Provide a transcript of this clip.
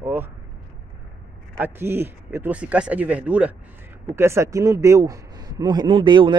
Ó, aqui eu trouxe caixa de verdura, porque essa aqui não deu, não deu, né?